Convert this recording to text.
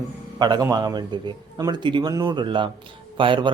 പടക്കം വാങ്ങാൻ വേണ്ടിയിട്ട് നമ്മുടെ തിരുവണ്ണൂരുള്ള ഫയർ.